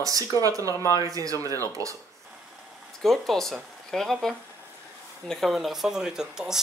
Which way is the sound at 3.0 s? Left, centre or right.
Centre.